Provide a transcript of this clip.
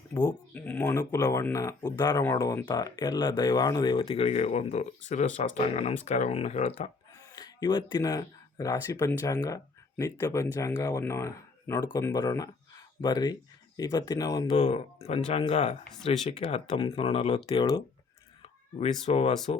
ಭೂ ಮನುಕುಲವನ್ನು ಉದ್ಧಾರ ಮಾಡುವಂಥ ಎಲ್ಲ ದೈವಾನುದೇವತೆಗಳಿಗೆ ಒಂದು ಶಿರಸಾಷ್ಟಾಂಗ ನಮಸ್ಕಾರವನ್ನು ಹೇಳ್ತಾ, ಇವತ್ತಿನ ರಾಶಿ ಪಂಚಾಂಗ, ನಿತ್ಯ ಪಂಚಾಂಗವನ್ನು ನೋಡ್ಕೊಂಡು ಬರೋಣ ಬರ್ರಿ. ಇವತ್ತಿನ ಒಂದು ಪಂಚಾಂಗ ಶ್ರೀಶಕೆ 1947, ವಿಶ್ವವಾಸು.